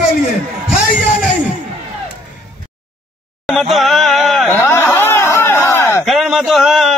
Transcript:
बोलिए, है या नहीं? महतो है, करण महतो है।